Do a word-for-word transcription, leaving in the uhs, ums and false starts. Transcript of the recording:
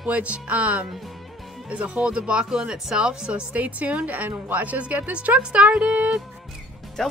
which um, is a whole debacle in itself. So stay tuned and watch us get this truck started. So